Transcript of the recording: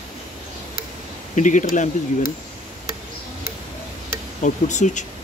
Indicator lamp is given. Output switch.